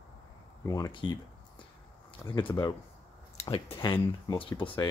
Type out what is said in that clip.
You want to keep, I think it's about like 10, most people say,